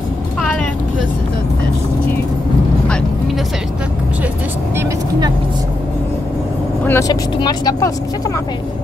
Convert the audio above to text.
Ale plusy to też ci. A minusem jest to, że jest też niemiecki napis. Można się przetłumaczyć na polski. Co to ma być?